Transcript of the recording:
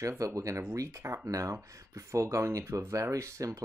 That we're going to recap now before going into a very simple